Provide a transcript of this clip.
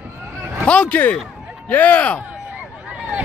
Honky! Yeah!